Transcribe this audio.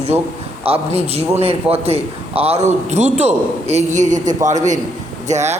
সুযোগ। আপনি জীবনের পথে আরও দ্রুত এগিয়ে যেতে পারবেন, যা।